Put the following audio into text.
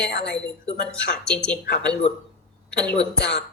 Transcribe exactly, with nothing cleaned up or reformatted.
อะไรเลยคือมันขาดจริงๆค่ะมันหลุดมันหลุดจาก